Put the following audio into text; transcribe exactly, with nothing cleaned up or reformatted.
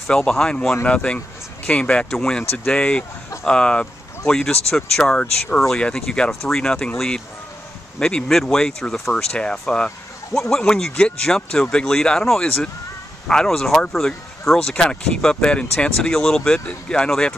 Fell behind one nothing, came back to win today. Uh, boy, you just took charge early. I think you got a three nothing lead maybe midway through the first half. Uh, wh- when you get jumped to a big lead, I don't know, is it, I don't know, is it hard for the girls to kind of keep up that intensity a little bit? I know they have to